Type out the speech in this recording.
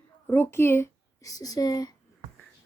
Rocky S.